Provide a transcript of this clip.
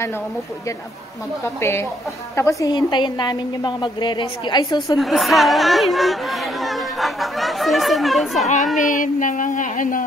Ano, umupo dyan magkape. Tapos hihintayin namin yung mga magre-rescue. Ay, susundo sa amin. Susundo sa amin na mga ano.